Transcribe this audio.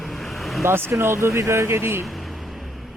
Baskın olduğu bir bölge değil.